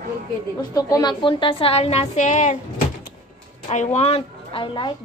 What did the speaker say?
Gusto ko magpunta sa Al Nasser. I like.